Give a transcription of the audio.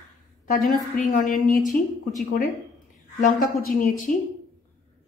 তার জন্য spring onion নিয়েছি কুচি করে, লঙ্কা কুচি নিয়েছি।